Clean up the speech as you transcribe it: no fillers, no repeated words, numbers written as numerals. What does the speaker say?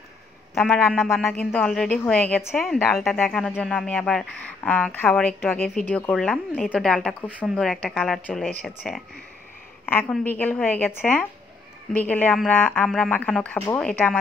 তো আমার রান্না বান্না কিন্তু অলরেডি হয়ে গেছে। ডালটা দেখানোর জন্য আমি আবার খাওয়ার একটু আগে ভিডিও করলাম। এই তো ডালটা খুব সুন্দর একটা কালার চলে এসেছে। এখন বিকেল হয়ে গেছে, বিকেলে আমরা মাখানো খাবো। এটা।